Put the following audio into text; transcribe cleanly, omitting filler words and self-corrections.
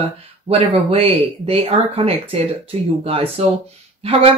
Whatever way they are connected to you guys. So however